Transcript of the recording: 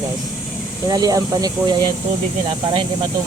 Guys, tinalian pa ni Kuya yan tubig nila para hindi.